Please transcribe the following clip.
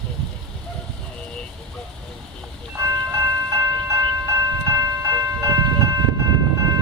(no speech)